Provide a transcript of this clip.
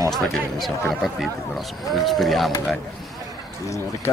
Nostra che siamo appena partiti, però speriamo, dai. Riccardo.